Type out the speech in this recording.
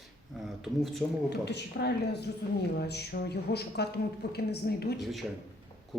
Тому в цьому випадку. Тобто, чи правильно я зрозуміла, що його шукатимуть, поки не знайдуть? Звичайно.